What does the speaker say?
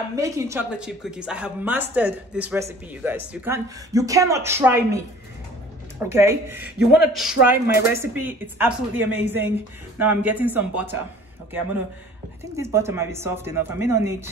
I'm making chocolate chip cookies. I have mastered this recipe, you guys. You cannot try me. Okay, you want to try my recipe? It's absolutely amazing. Now I'm getting some butter. Okay, I think this butter might be soft enough. I may not need.